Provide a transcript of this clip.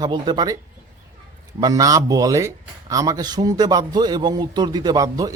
বলতে পারে বা না বলে, আমাকে শুনতে বাধ্য এবং উত্তর দিতে বাধ্য।